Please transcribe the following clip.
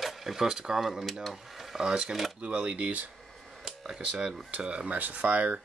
Maybe post a comment, let me know. It's going to be blue LEDs, like I said, to match the fire.